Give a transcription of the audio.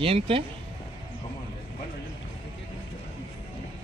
Siguiente.